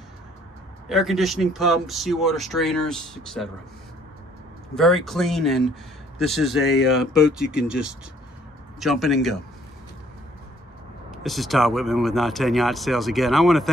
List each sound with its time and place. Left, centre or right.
0.8 s speech: centre
4.7 s speech: centre
11.1 s speech: centre